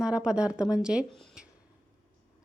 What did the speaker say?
पदार्थ म्हणजे.